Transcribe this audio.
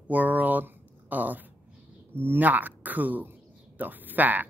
World of Naku, the Fat.